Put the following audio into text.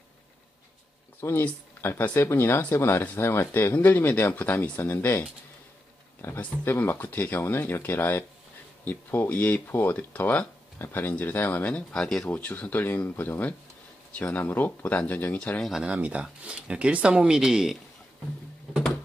소니 알파 7이나 7R에서 사용할 때 흔들림에 대한 부담이 있었는데 알파 7 마크2의 경우는 이렇게 라앱 EA4 어댑터와 알파 렌즈를 사용하면 바디에서 5축 손떨림 보정을 지원하므로 보다 안정적인 촬영이 가능합니다. 이렇게 135mm.